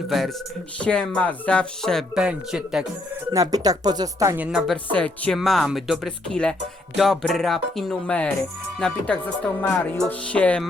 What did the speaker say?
Wers, siema, zawsze będzie tekst. Na bitach pozostanie, na wersecie mamy dobre skille, dobry rap i numery. Na bitach został Mariusz, siema.